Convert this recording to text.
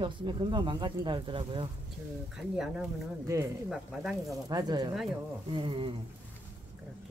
없으면 금방 망가진다 그러더라고요. 저 관리 안 하면은 네. 풀이 막 마당에가 막 맞아요. 풀이 나요. 네. 그렇게.